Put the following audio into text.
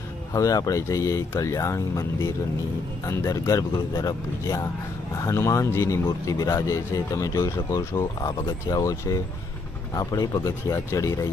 હવે આપણે જઈએ કલ્યાણી મંદિરની અંદર ગર્ભગૃહ તરફ, જ્યાં હનુમાનજીની મૂર્તિ બિરાજે છે. તમે જોઈ શકો છો, આ પગથિયાઓ છે. આપણે પગથિયા ચડી રહ્યા.